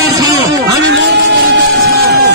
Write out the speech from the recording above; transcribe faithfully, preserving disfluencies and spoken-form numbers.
छौँ, हामी।